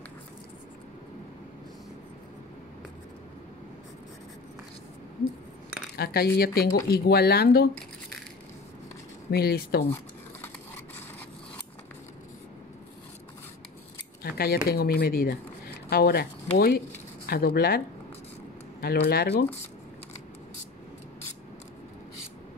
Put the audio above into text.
Acá yo ya tengo igualando mi listón. Acá ya tengo mi medida. Ahora voy a doblar a lo largo.